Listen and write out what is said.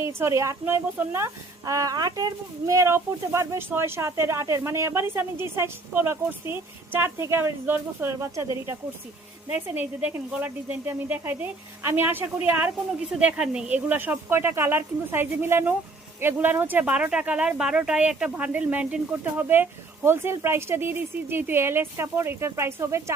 Sorry 8-9 বছর না, 8-এর মেয়েরাও পড়তে পারবে, 6, 7-এর 8-এর, মানে এবারই আমি যে সাইজ করা করছি 4 থেকে 10 বছরের বাচ্চাদের এটা করছি। দেখছেন, এই যে দেখেন গলার ডিজাইনটা আমি দেখাই দিই। আমি আশা করি আর কোনো কিছু দেখার নেই। এগুলা সব কয়টা কালার কিন্তু সাইজে মিলানো। এগুলার হচ্ছে 12টা কালার, 12টায় একটা বান্ডেল মেনটেন করতে হবে। হোলসেল প্রাইসটা দিয়ে দিচ্ছি, যেহেতু LS কাপড়, এটার প্রাইস হবে।